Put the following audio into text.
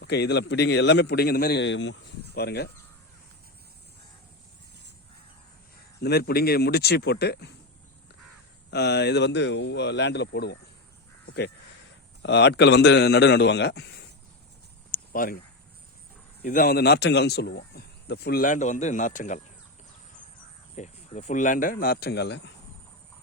Okay, இதில் பிடிங்க, எல்லாமே பிடிங்க. இந்த மாதிரி பாருங்கள், இந்த மாதிரி பிடிங்க முடிச்சு போட்டு இது வந்து லேண்டில் போடுவோம். ஓகே, ஆட்கள் வந்து நடுவாங்க. பாருங்கள், இதுதான் வந்து நாற்றங்கால்னு சொல்லுவோம். இந்த ஃபுல் லேண்டு வந்து நாற்றங்கால். ஓகே, இந்த ஃபுல் லேண்டை நாற்றங்கால்.